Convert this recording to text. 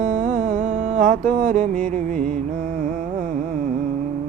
हातवर मिरवीन.